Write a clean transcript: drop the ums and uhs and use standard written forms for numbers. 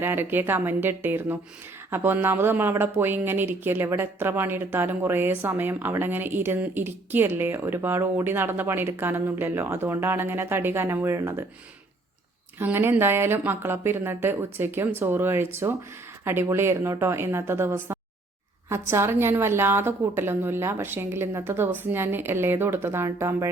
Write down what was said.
ആരൊക്കെ കമൻറ്റ് ഇട്ടിരുന്നു. അപ്പോൾ ഒന്നാമത് നമ്മളവിടെ പോയി ഇങ്ങനെ ഇരിക്കുകയല്ലേ, ഇവിടെ എത്ര പണിയെടുത്താലും കുറേ സമയം അവിടെ ഇങ്ങനെ ഇരിക്കുകയല്ലേ, ഒരുപാട് ഓടി നടന്ന് പണിയെടുക്കാനൊന്നുമില്ലല്ലോ. അതുകൊണ്ടാണ് ഇങ്ങനെ തടി കനം വീഴണത്. അങ്ങനെ എന്തായാലും മക്കളൊപ്പം ഇരുന്നിട്ട് ഉച്ചയ്ക്കും ചോറ് കഴിച്ചു. അടിപൊളിയായിരുന്നു കേട്ടോ ഇന്നത്തെ ദിവസം. അച്ചാർ ഞാൻ വല്ലാതെ കൂട്ടലൊന്നുമില്ല, പക്ഷേ എങ്കിൽ ഇന്നത്തെ ദിവസം ഞാൻ എല്ലേത് കൊടുത്തതാണ് കേട്ടോ.